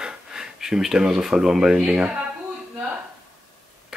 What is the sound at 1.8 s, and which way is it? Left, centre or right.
Speech, right.